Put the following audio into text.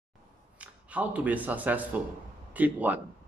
How to be successful? Tip 1.